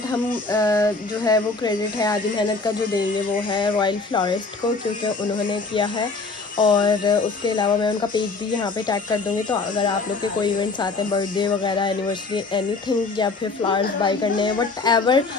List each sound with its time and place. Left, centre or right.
0.5 s speech: centre
3.4 s speech: centre